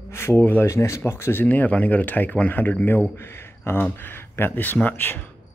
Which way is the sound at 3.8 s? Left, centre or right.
Left.